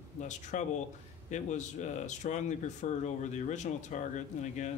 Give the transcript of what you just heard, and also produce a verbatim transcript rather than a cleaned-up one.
Less trouble. It was uh, strongly preferred over the original target, and again,